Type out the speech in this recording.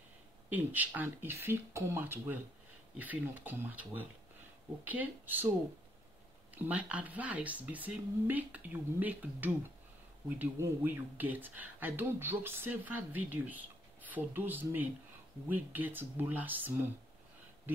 inch, and e fit come out well, e fit not come out well. Okay, so my advice be say make you make do with the one wey you get. I don drop several videos for those men wey get gbola small.